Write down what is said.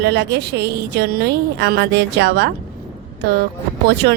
লাগে, সেই জন্যই আমাদের যাওয়া। তো প্রচণ্ড।